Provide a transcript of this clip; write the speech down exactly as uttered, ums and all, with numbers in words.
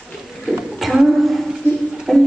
To.